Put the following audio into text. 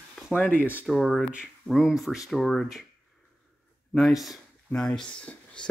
Plenty of storage, room for storage. Nice, nice.